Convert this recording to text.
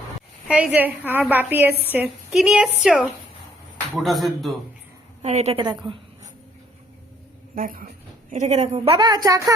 এই যে আমার বাপি এসছে, কি নিয়ে এসছো? গোটা সেদ্ধ। আর এটাকে দেখো, দেখো এটাকে দেখো। বাবা চা খা।